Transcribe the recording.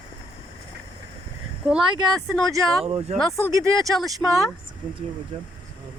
Kolay gelsin hocam. Sağ ol hocam. Nasıl gidiyor çalışma? Sıkıntı yok hocam. Sağ olun.